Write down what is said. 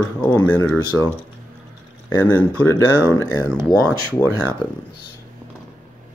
Oh, a minute or so, and then put it down and watch what happens.